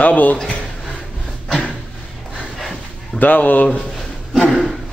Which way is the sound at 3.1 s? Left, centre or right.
Left.